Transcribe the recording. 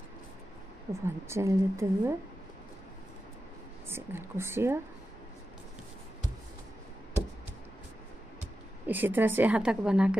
1 chain लेते हुए single crochet. इसी तरह से यहाँ तक बना के।